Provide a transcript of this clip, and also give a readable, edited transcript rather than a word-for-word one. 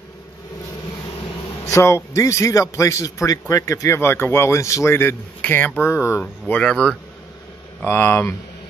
So these heat up places pretty quick if you have like a well-insulated camper or whatever.